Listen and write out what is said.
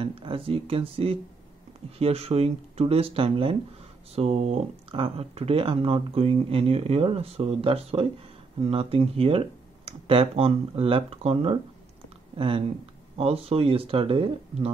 And as you can see here showing today's timeline. So today I'm not going anywhere, so that's why nothing here. Tap on left corner, and also yesterday.